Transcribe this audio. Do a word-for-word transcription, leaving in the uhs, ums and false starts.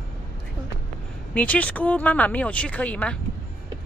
你去 school，妈妈没有去，可以吗？